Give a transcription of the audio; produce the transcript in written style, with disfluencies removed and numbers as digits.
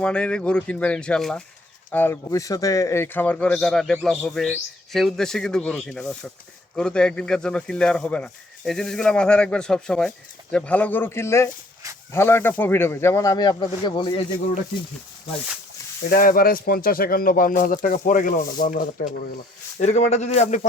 মানের গরু কিনবেন ইনশাল্লাহ। আর ভবিষ্যতে এই খামার করে যারা ডেভেলপ হবে সেই উদ্দেশ্যে কিন্তু গরু কিনা দর্শক। গরু তো একদিনকার জন্য কিনলে আর হবে না। এই জিনিসগুলো মাথায় রাখবেন সবসময় যে ভালো গরু কিনলে ভালো একটা প্রফিট হবে। যেমন আমি আপনাদেরকে বলি, এই যে গরুটা কিনছি ভাই, এটা এভারেজ 50, 51, 52 হাজার টাকা পড়ে গেল না, 52,000 টাকা পড়ে গেল। এরকম একটা যদি আপনি